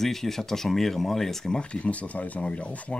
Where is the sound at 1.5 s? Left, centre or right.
Left.